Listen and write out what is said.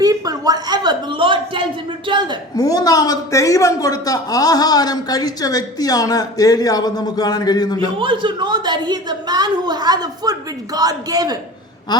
People whatever the Lord tells him to tell them. മൂന്നാമത് ദൈവം കൊടുത്ത ആഹാരം കഴിച്ച വ്യക്തിയാണ് ഏലിയാവ് നമുക്ക് കാണാൻ കഴിയുന്നുണ്ട്. We also know that he is a man who has a food which God gave him.